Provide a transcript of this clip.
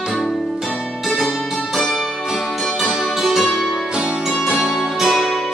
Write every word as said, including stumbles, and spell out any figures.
(no speech)